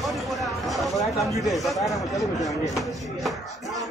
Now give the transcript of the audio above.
50,000 அனுப்பிட்டு 10,000 நம்ம செலவு வச்சுருவாங்க.